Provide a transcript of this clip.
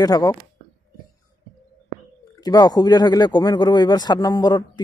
থাকক। কিবা অসুবিধা থাকিলে কমেণ্ট কৰিব। এইবাৰ 7 নম্বৰত।